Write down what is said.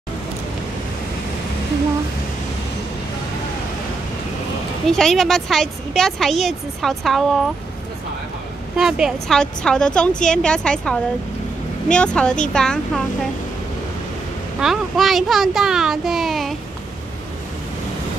什么？你小心不要踩，不要踩叶子，草草哦。这草还好了。那别草草的中间，不要踩草的，没有草的地方。好，可以。好，哇，你碰到，对。